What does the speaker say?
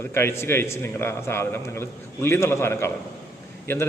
അത് കഴിച്ച് കഴിച്ച് നിങ്ങളുടെ ആ സാധനം നിങ്ങൾ ഉള്ളിൽ നിന്നുള്ള സാധനം കളയണം. എന്നിട്ട്.